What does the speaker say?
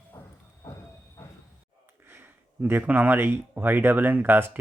দেখুন আমার এই হোয়াইট অ্যাভালাঞ্চ গাছটি।